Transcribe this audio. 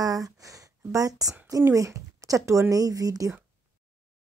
But anyway, acha tuone hii video.